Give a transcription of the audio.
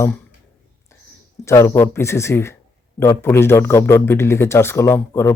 তারপর pcc.police.gov.bd লিখে search করলাম। করার।